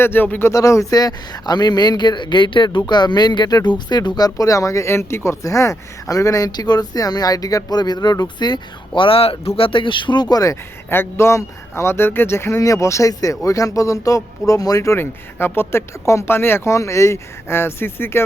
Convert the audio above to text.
যে অভিজ্ঞতাটা হয়েছে, আমি মেইন গেটে ঢুকছি, ঢুকার পরে আমাকে এন্ট্রি করছে। হ্যাঁ, আমি ওখানে এন্ট্রি করেছি, আমি আইডি কার্ড পরে ভিতরে ঢুকছি। ওরা ঢুকা থেকে শুরু করে একদম আমাদেরকে যেখানে নিয়ে বসাইছে ওইখান পর্যন্ত পুরো মনিটরিং। প্রত্যেকটা কোম্পানি এখন এই সিসি।